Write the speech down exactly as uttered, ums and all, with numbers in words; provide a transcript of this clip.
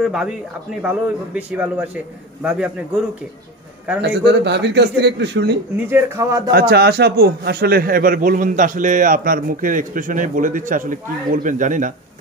ভাবি আপনি ভালো বেশি ভালোবাসে ভাবি আপনি গরুকে, কারণ এই আচ্ছা, তাহলে ভাবির কাছ থেকে একটু শুনি। নিজের খাওয়া দাওয়া। আচ্ছা আশা আপু, আসলে এবার বলবেন, আসলে আপনার মুখের এক্সপ্রেশনে বলে দিচ্ছে আসলে কি বলবেন জানি না।